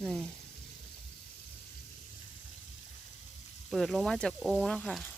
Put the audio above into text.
นี่ เปิดลงมาจากโอ่งแล้วค่ะ